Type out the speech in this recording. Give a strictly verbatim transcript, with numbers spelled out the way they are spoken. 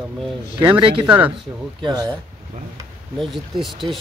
मैं कैमरे की तरफ। से हो क्या आया, मैं जितने स्टेशन।